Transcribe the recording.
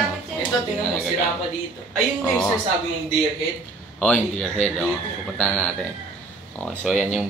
Ito, tingnan mo, sira pa dito. Ayun ba yung sinasabi mong deer head? Oh, yung deer head. Oh. Pupunta na natin. Oh, so yan yung